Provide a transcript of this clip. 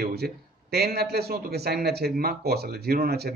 એવું છે. ટેન એટલે શું? તો કે સાઇનના છેદમાં કોસ, એટલે ઝીરોના છેદમાં.